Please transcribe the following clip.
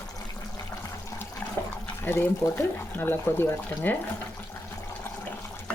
அதையும் போட்டு நல்லா கொதி வரட்டுங்க.